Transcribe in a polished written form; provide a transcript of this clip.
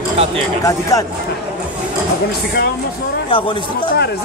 Κάτι έκανε. Κάτι κάνει. Αγωνιστικά όμως τώρα. Αγωνιστικά.